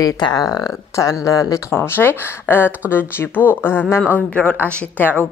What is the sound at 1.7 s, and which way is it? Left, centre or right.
Speech, left.